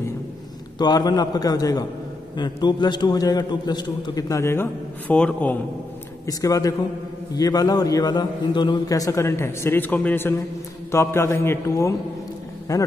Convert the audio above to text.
हैं। तो R1 आपका क्या हो जाएगा, 2 + 2 हो जाएगा, 2 + 2 तो कितना आ जाएगा 4 ओम। इसके बाद देखो ये वाला और ये वाला, इन दोनों में कैसा करंट है, सीरीज कॉम्बिनेशन में, तो आप क्या कहेंगे 2 ओम है ना।